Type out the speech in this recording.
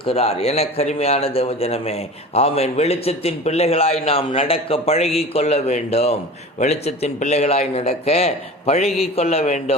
இருக்கிறார். எனக்கு அருமையான தேவஜனமே, ஆமென். வெளிச்சத்தின் பிள்ளைகளாய் நாம் நடக்க பழகி கொள்ள வேண்டும். வெளிச்சத்தின் பிள்ளைகளாய் நடக்க பழகி கொள்ள வேண்டும்.